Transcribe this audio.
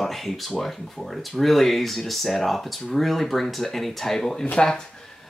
Got heaps working for it. It's really easy to set up. It's really bring to any table. In fact,